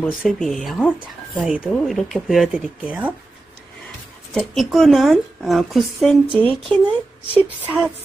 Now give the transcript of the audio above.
모습이에요. 자, 이 아이도 이렇게 보여드릴게요. 자, 입구는 9cm, 키는 14.